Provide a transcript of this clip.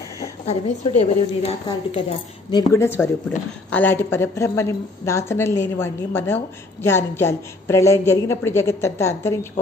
పరమేశ్వరుడు ఎవరు? నిరాకారుడు కదా, నిర్గుణ స్వరూపుడు. అలాంటి పరబ్రహ్మని నాశనం లేని వాడిని మనం ధ్యానించాలి. ప్రళయం జరిగినప్పుడు జగత్తంతా అంతరించిపోవాలి.